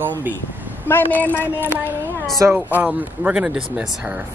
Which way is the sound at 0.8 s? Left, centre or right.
Left.